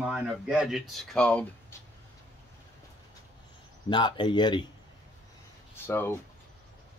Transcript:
Line of gadgets called Not a Yeti. So